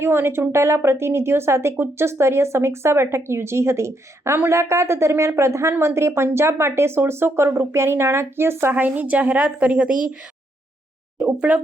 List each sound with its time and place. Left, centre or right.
0.0 s speech: right
8.7 s a woman's voice: right
11.2 s speech: centre